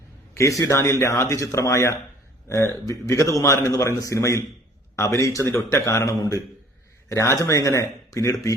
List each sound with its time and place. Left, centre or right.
0.6 s speech: left